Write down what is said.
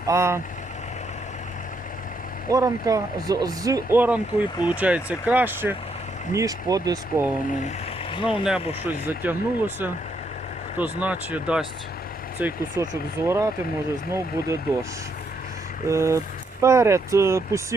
А оранка з оранкою виходить краще, ніж по дискованому. Знов небо щось затягнулося. Хто зна, чи дасть цей кусочок зорати, може, знов буде дощ. Перед посівом.